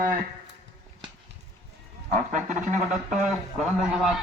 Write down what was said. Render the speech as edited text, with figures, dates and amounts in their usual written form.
ऑफसाईडच्या दिशेने गोलंदाजी.